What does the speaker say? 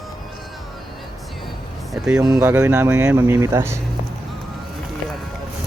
Ito yung gagawin namin ngayon, mamimitas.